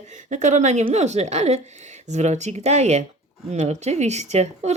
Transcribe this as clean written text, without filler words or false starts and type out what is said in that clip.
No korona nie mnoży, ale zwrocik daje. No oczywiście.